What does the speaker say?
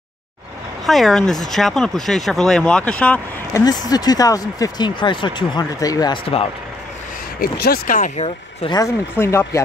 Hi Aaron, this is Chaplain at Boucher Chevrolet in Waukesha, and this is the 2015 Chrysler 200 that you asked about. It just got here, so it hasn't been cleaned up yet.